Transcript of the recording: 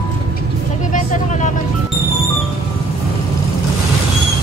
Nagbebenta ng halaman dito.